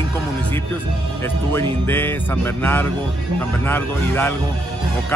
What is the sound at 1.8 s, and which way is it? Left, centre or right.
Music, centre.